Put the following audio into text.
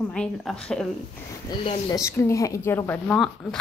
معايا الشكل النهائي ديالو بعد ما.